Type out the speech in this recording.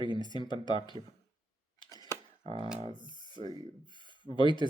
Сім пентаклів. Вийти.